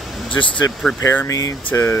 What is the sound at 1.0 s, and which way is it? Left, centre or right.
Speech, left.